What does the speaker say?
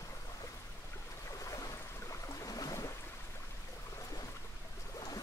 (no speech)